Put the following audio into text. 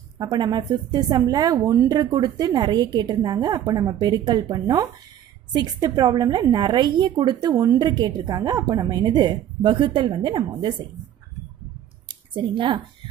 அப்போ நம்ம ஃபிஃப்த்து சம்மில் ஒன்று கொடுத்து நிறைய கேட்டிருந்தாங்க, அப்போ நம்ம பெருக்கல் பண்ணோம். சிக்ஸ்த்து ப்ராப்ளமில் நிறைய கொடுத்து ஒன்று கேட்டிருக்காங்க, அப்போ நம்ம என்னது வகுத்தல் வந்து நம்ம வந்து செய்யணும். சரிங்களா?